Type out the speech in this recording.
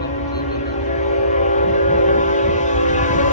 (no speech)